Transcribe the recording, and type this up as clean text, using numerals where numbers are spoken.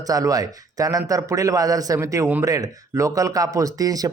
चालू आहे. त्यानंतर पुढील बाजार समिती उमरेड, लोकल कापूस 300.